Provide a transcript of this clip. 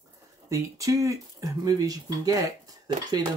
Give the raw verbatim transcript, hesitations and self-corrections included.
The two movies you can get that trade in.